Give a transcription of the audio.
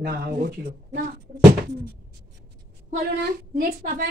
না, ও ছিল। না, হলো না। নেক্সট পাপা।